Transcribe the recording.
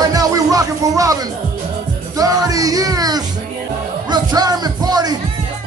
Right now we rocking for Robin. 30 years retirement party.